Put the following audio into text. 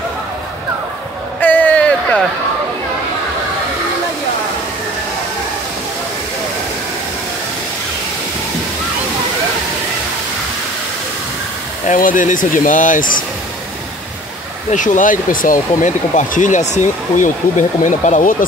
Eita! É uma delícia demais. Deixa o like, pessoal, comenta e compartilha, assim o YouTube recomenda para outras